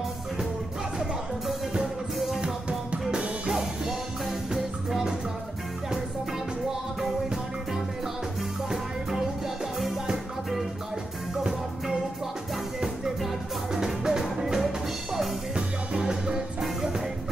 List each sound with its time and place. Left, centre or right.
2.1 s music: centre
3.4 s music: centre
9.8 s music: centre
13.8 s music: centre
15.5 s music: centre